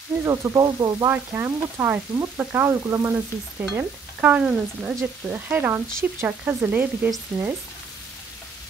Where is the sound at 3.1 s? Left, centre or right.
Right.